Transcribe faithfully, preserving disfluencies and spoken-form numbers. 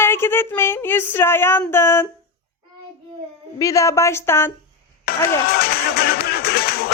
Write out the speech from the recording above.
Hareket etmeyin. Yusra yandın. Hadi. Bir daha baştan. Hadi.